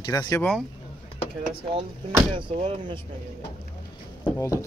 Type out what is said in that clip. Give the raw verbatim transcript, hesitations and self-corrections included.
Kraska bormi? Kraska oldi tunikasi bor, almashmagan. Oldi.